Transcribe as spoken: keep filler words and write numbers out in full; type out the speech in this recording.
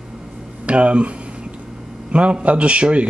Um, well, I'll just show you.